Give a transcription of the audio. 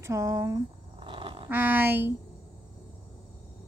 虫。Hi.